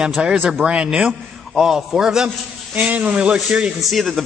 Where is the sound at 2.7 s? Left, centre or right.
Right.